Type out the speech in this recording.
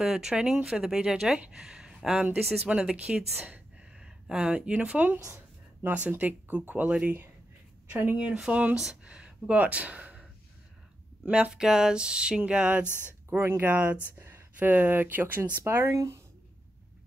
For training for the BJJ. This is one of the kids' uniforms. Nice and thick, good quality training uniforms. We've got mouth guards, shin guards, groin guards for Kyokushin sparring.